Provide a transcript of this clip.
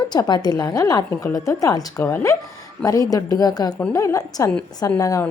చపాతీలాగా లాట్నికులతో తాల్చుకోవాలి. మరీ దొడ్డుగా కాకుండా ఇలా సన్నగా.